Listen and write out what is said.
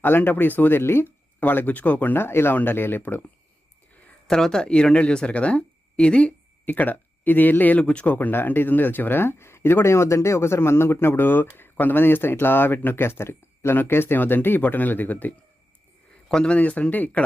అలాంటప్పుడు ఈ సూది వెళ్ళి వాళ్ళకి గుచ్చుకోకుండా ఇలా ఉండాలి ఏలు ఎప్పుడు. తర్వాత ఈ రెండేళ్ళు చూసారు కదా, ఇది ఇక్కడ ఇది వెళ్ళి ఏలు గుచ్చుకోకుండా, అంటే ఇది ఉంది కదా చివర, ఇది కూడా ఏమవుద్దంటే ఒకసారి మందం కుట్టినప్పుడు కొంతమంది ఏం చేస్తారు, ఇట్లా పెట్టి నొక్కేస్తారు. ఇలా నొక్కేస్తే ఏమవుద్దంటే ఈ బొటనవేలు దిగుద్ది. కొంతమంది ఏం చేస్తారంటే ఇక్కడ.